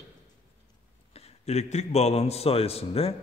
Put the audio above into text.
Elektrik bağlantısı sayesinde.